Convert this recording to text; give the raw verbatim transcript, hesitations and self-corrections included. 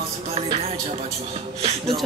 어서 빨리 날 잡아줘.